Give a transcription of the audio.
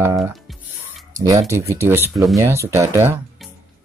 lihat di video sebelumnya sudah ada.